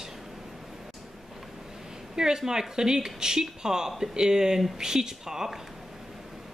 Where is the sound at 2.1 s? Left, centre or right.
Right.